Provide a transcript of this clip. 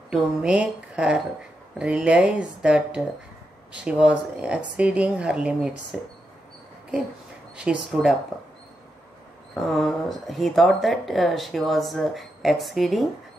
To make her realize that she was exceeding her limits. Okay, she stood up. He thought that she was exceeding.